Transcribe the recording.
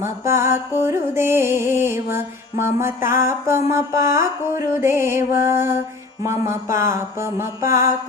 मपाकुरु देव, मम तापमपाकुरु देव, मम पापमपा.